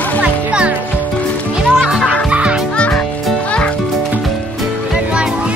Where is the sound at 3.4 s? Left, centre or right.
Centre.